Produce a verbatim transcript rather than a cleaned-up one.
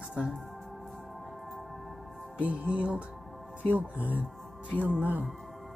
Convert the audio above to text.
Time. Be healed, feel good, feel love.